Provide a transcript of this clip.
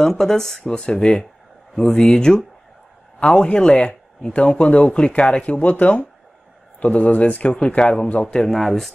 Lâmpadas que você vê no vídeo ao relé. Então, quando eu clicar aqui o botão, todas as vezes que eu clicar, vamos alternar o